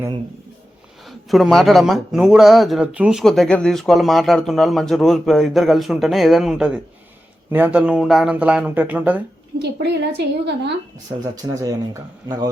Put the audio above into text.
నేను చూడు, మాట్లాడమ్మా, నువ్వు కూడా జర చూసుకో, దగ్గర తీసుకోవాలి, మాట్లాడుతుండాలి మంచిగా. రోజు ఇద్దరు కలిసి ఉంటేనే ఏదైనా ఉంటుంది. నీ అంతలో నువ్వు ఉండి ఆయన అంతలో ఆయన ఉంటే ఎట్లుంటుంది? ఇంకెప్పుడు ఇలా చేయవు కదా? అసలు చచ్చినా చేయను ఇంకా నాకు.